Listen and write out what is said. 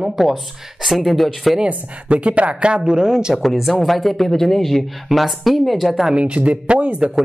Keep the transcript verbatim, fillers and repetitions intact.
Não posso. Você entendeu a diferença? Daqui para cá, durante a colisão, vai ter perda de energia, mas imediatamente depois da colisão,